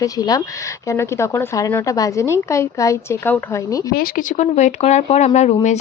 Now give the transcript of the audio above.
ছিলাম, কেন কি তখনও 9:30 বাজেনি, তাই চেক আউট হয়নি। বেশ কিছুক্ষণ ওয়েট করার পর আমরা রুমে।